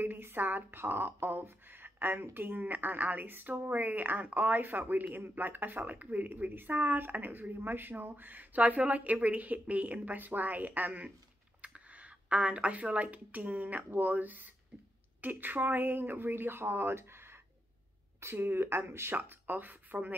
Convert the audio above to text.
Really sad part of Dean and Ali's story, and I felt really, really, really sad, and it was really emotional. So I feel like it really hit me in the best way, and I feel like Dean was trying really hard to shut off from